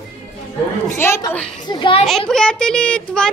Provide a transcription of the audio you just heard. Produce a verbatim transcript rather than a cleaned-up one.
Е, е, приятели, това.